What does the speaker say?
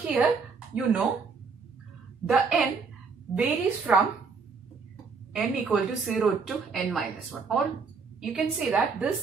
Here, you know, the n varies from n equal to 0 to n minus 1, or you can say that this